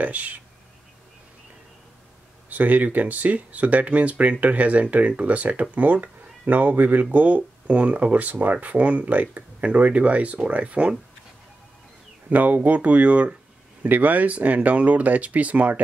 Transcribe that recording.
So here you can see, so that means printer has entered into the setup mode. Now we will go on our smartphone like Android device or iPhone. Now go to your device and download the HP Smart.